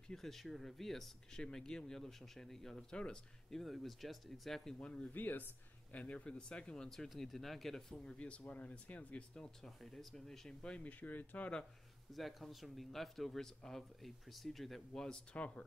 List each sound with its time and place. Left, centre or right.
0.1 s speech: centre
2.9 s speech: centre
3.4 s speech: centre
4.7 s speech: left
5.1 s speech: left
5.9 s speech: left
6.9 s speech: centre
8.2 s speech: left
9.1 s speech: left
9.6 s speech: centre
10.8 s speech: left
12.1 s speech: centre
15.3 s speech: left